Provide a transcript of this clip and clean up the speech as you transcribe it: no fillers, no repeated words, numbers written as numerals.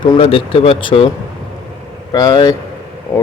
তোমরা দেখতে পাচ্ছ প্রায়।